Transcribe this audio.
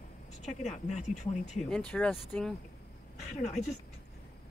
Just check it out, Matthew 22. Interesting. I don't know, I just...